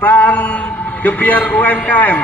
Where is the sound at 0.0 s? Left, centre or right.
Left.